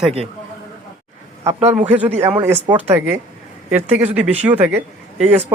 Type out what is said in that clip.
থাকে। আপনার মুখে যদি এমন স্পট থাকে, এর থেকে যদি বেশিও থাকে, এই স্পট।